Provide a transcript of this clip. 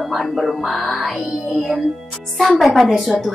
Teman bermain. Sampai pada suatu